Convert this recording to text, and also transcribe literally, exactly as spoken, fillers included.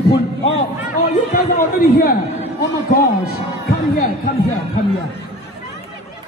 Oh, oh, you guys are already here. Oh my gosh. Come here, come here, come here.